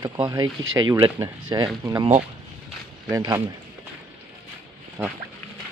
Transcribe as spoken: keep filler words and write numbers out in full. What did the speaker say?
Tôi có thấy chiếc xe du lịch nè, xe năm mốt lên thăm nè. Đó.